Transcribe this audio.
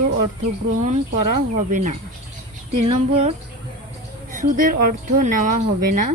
অর্থ গ্রহণ করা হবে না। 3 নম্বর, সুদের অর্থ নেওয়া হবে না।